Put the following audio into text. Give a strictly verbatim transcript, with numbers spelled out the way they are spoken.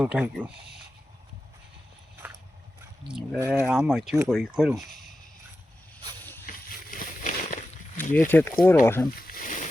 થઈ ગયું. એટલે આમાં થયું હોય ખરું. જે છે કોરો છે.